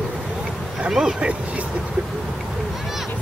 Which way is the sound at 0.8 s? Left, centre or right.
Centre.